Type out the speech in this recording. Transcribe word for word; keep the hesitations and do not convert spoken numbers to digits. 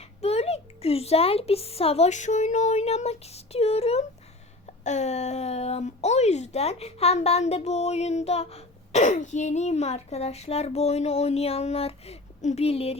Böyle güzel bir savaş oyunu oynamak istiyorum. Ee, o yüzden hem ben de bu oyunda yeniyim arkadaşlar. Bu oyunu oynayanlar bilir.